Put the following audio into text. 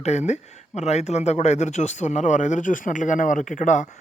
అయింది. మరి రైతులంతా కూడా ఎదురు చూస్తున్నారు. వారు ఎదురు చూసినట్లుగానే వారికి ఇక్కడ.